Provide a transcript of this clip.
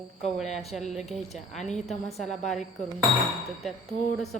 कवळ्या अशा घ्यायच्या आणि इथं मसाला बारीक करून झाल्यानंतर त्यात थोडंसं.